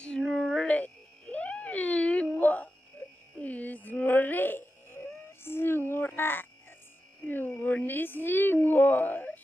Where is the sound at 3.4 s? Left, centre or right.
Left.